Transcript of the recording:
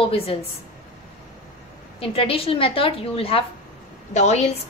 Whistles. In traditional method, you will have the oil.